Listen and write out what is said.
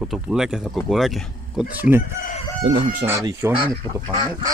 Κοτοπουλάκια, τα κοκοράκια. Κότες είναι, δεν έχουν ξαναδεί χιόνι, είναι πρωτοφανές.